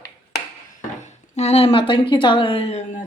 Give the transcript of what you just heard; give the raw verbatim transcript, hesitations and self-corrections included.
ഞാൻ മത്തങ്ങയ്ക്ക് ച.